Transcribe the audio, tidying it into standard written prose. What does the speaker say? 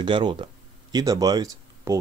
Огорода и добавить.